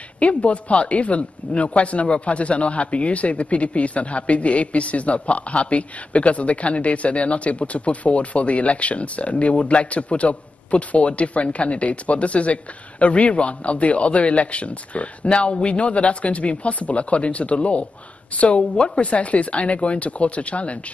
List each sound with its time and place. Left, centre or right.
0.2 s speech: left